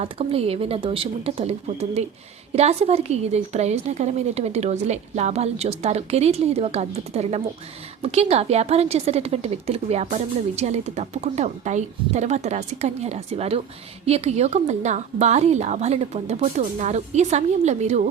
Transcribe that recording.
జాతకంలో ఏవైనా దోషం ఉంటే తొలగిపోతుంది. ఈ రాశి వారికి ఇది ప్రయోజనకరమైనటువంటి రోజులే, లాభాలను చూస్తారు. కెరీర్లో ఇది ఒక అద్భుత తరుణము. ముఖ్యంగా వ్యాపారం చేసేటటువంటి వ్యక్తులకు వ్యాపారంలో విజయాలు అయితే తప్పకుండా ఉంటాయి. తర్వాత రాశి కన్యా రాశి వారు ఈ యొక్క యోగం వలన భారీ లాభాలను పొందబోతూ ఉన్నారు. ఈ సమయంలో మీరు